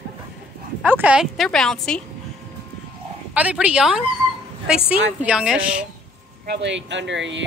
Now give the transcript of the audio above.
Okay, they're bouncy. Are they pretty young? They seem youngish. So. Probably under a year.